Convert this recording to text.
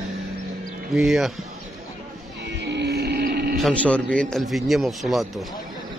145,000 جنيه مفصولات دول.